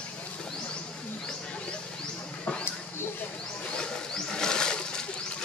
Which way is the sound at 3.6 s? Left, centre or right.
Left.